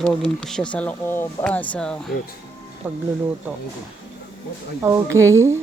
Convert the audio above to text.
Durugin ko siya sa loob, sa pagluluto. Okay.